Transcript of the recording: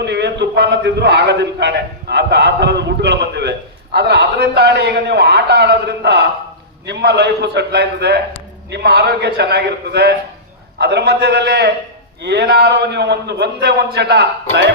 ನೀವೇನ್ ತುಪ್ಪನ ತಿಂದ್ರು ಆಗೋದಿಲ್ಲ ಕಾಣೆ. ಆ ತರದ ಊಟಗಳು ಬಂದಿವೆ. ಆದ್ರೆ ಅದರಿಂದ ಆಡಿ ಈಗ ನೀವು ಆಟ ಆಡೋದ್ರಿಂದ ನಿಮ್ಮ ಲೈಫ್ ಸೆಟ್ಲ್ ಆಯ್ತದೆ, ನಿಮ್ಮ ಆರೋಗ್ಯ ಚೆನ್ನಾಗಿರ್ತದೆ. ಅದರ ಮಧ್ಯದಲ್ಲಿ ಏನಾರು ನೀವು ಒಂದೇ ಒಂದ್ ಚಟ.